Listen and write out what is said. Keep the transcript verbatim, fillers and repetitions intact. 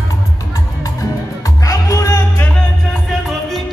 Ka m bụrụ ekele jezie n'obi.